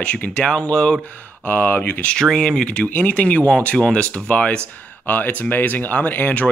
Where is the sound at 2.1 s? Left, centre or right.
Centre.